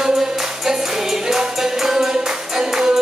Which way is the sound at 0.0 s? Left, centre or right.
Centre.